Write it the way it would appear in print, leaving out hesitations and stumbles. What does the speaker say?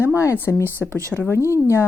Немає, це місце почервоніння.